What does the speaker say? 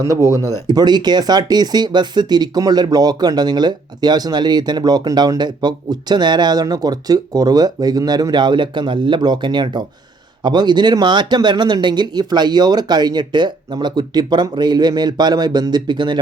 പോകുന്നത്. ഇപ്പോൾ ഈ KSRTC bus തിരിക്കുമ്പോഴുള്ളൊരു block കണ്ടോ നിങ്ങൾ? അത്യാവശ്യം നല്ല രീതിയിൽ തന്നെ ബ്ലോക്ക് ഉണ്ടാവുന്നുണ്ട്. ഇപ്പോൾ ഉച്ച നേരം ആയതുകൊണ്ട് കുറച്ച് കുറവ്, വൈകുന്നേരം രാവിലെയൊക്കെ നല്ല ബ്ലോക്ക് തന്നെയാണ് കേട്ടോ. അപ്പം ഇതിനൊരു മാറ്റം വരണമെന്നുണ്ടെങ്കിൽ ഈ ഫ്ലൈ ഓവർ കഴിഞ്ഞിട്ട് നമ്മളെ കുറ്റിപ്പുറം റെയിൽവേ മേൽപ്പാലമായി ബന്ധിപ്പിക്കുന്നതിന്റെ